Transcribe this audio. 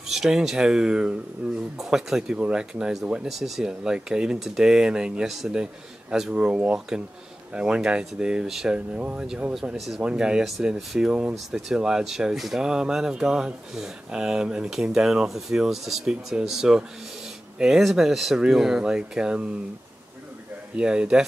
Strange how quickly people recognize the witnesses here. Like even today and then yesterday, as we were walking, one guy today was shouting, "Oh, Jehovah's Witnesses." One guy yesterday in the fields, the two lads shouted, "Oh, man of God." And they came down off the fields to speak to us. So it is a bit surreal. Like, yeah, you definitely.